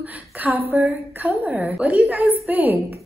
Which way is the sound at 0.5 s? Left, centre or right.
Centre.